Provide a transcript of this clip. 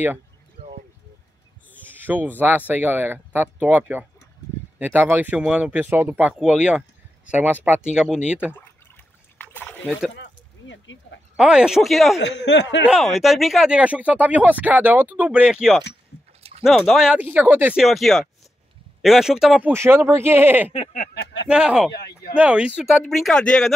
Aí, ó. Showzaço aí, galera. Tá top, ó. Ele tava ali filmando o pessoal do Pacu ali, ó. Saiu umas patingas bonitas. Ai, achou que... Não, ele tá de brincadeira. Achou que só tava enroscado. É outro dublê aqui, ó. Não, dá uma olhada o que que aconteceu aqui, ó. Ele achou que tava puxando porque... Não, não, isso tá de brincadeira. Não.